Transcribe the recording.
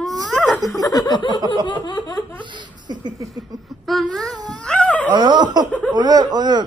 Ano? Ulit, ulit.